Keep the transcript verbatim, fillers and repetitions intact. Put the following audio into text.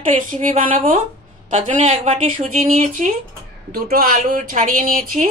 একটা রেসিপি বানাবো, তার জন্য এক বাটি সুজি নিয়েছি, দুটো আলু ছাড়িয়ে নিয়েছি।